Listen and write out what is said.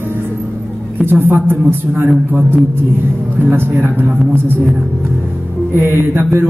Che ci ha fatto emozionare un po' a tutti quella sera, quella famosa sera. E davvero.